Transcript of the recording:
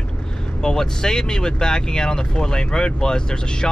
Well, what saved me with backing out on the 4-lane road was there's a